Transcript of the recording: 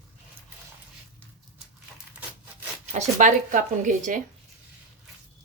असे बारीक कापून घ्यायचे.